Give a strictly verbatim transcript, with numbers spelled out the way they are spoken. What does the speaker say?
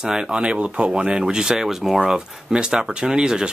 Tonight, unable to put one in. Would you say it was more of missed opportunities or just